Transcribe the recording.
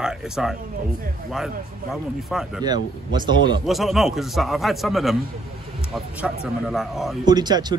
It's like, why won't you fight then? Yeah, what's the hold up? What's up? No, because it's like I've had some of them, I've chatted to them and they're like, oh. Who did you chat to?